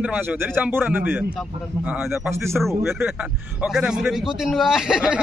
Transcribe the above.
Termasuk. Jadi campuran nanti ya? Campuran. Ya, pasti seru gitu kan. Oke deh, mungkin ikutin gua.